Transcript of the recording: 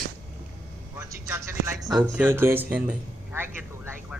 Watching 400 आणि like. Okay, KS pen भाई. काय घेतो लाईक.